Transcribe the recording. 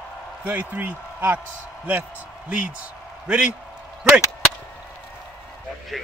33, axe, left, leads. Ready? Break!